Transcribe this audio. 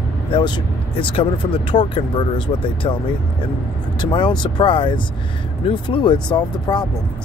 It's coming from the torque converter is what they tell me. And to my own surprise, new fluid solved the problem.